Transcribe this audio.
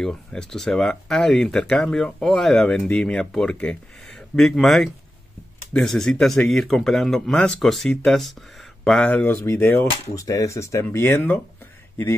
Esto se va al intercambio o a la vendimia porque Big Mike necesita seguir comprando más cositas para los videos ustedes estén viendo. Y digo,